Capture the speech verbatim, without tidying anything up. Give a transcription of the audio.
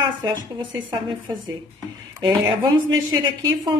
Eu acho que vocês sabem fazer. É, vamos mexer aqui e vamos.